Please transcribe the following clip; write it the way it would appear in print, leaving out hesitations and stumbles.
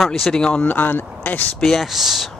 Currently sitting on an SBS.